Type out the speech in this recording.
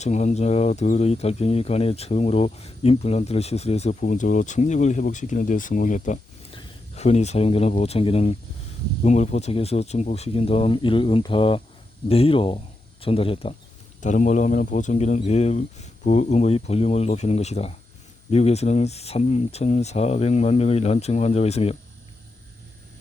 환자들의 달팽이관에 처음으로 임플란트를 시술해서 부분적으로 청력을 회복시키는 데 성공했다. 흔히 사용되는 보청기는 음을 포착해서 증폭시킨 다음 이를 음파 내이로 전달했다. 다른 말로 하면 보청기는 외부 음의 볼륨을 높이는 것이다. 미국에서는 3,400만 명의 난청 환자가 있으며